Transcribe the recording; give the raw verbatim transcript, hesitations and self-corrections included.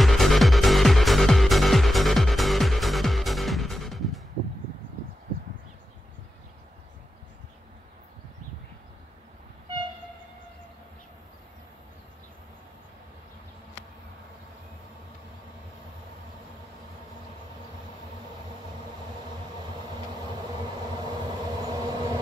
(no speech)